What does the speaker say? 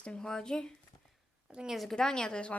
Tym chodzi. A to nie jest granie, to jest.